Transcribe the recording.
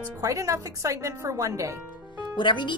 It's quite enough excitement for one day. Whatever you need.